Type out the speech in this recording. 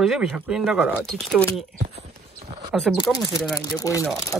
これ全部100円だから適当に遊ぶかもしれないんで、こういうのは。